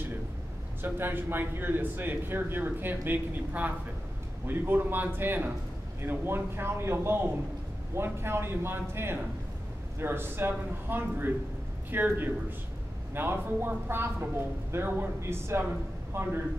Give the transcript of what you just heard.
Sometimes you might hear that say a caregiver can't make any profit. Well, you go to Montana, in one county alone, one county in Montana, there are 700 caregivers. Now, if it weren't profitable, there wouldn't be 700.